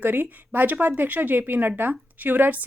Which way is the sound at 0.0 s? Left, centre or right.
Right.